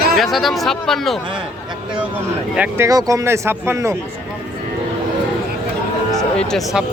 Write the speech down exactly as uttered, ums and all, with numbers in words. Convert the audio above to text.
বেচা দাম ছাপ্পান্ন। হ্যাঁ, এক টাকাও কম নাই। এক টাকাও কম নাই, ছাপ্পান্ন। এইটা।